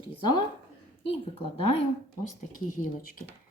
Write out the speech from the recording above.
Різала і викладаю ось такі гілочки.